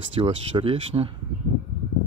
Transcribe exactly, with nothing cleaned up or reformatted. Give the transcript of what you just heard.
Распустилась черешня.